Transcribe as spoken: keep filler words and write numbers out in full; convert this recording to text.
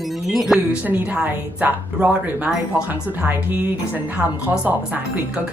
นี้ หรือชะนีไทยจะรอดหรือไม่เพราะครั้งสุดท้ายที่ดิฉันทำข้อสอบภาษาอังกฤษก็